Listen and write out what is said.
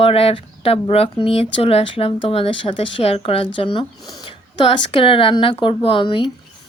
একটা ব্লগ নিয়ে চলে আসলাম তোমাদের সাথে শেয়ার করার জন্য। তো আজকে রান্না করব আমি।